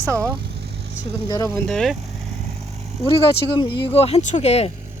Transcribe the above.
그래서 지금 여러분들 우리가 지금 이거 한 촉에